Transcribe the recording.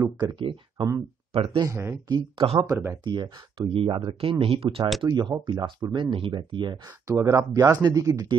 Look करके हम पढ़ते हैं कि कहाँ पर बहती है। तो ये याद रखें, नहीं पूछा है तो यह बिलासपुर में नहीं बहती है। तो अगर आप ब्यास नदी की डिटेल